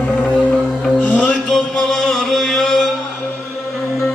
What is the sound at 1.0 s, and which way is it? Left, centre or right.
Music, left.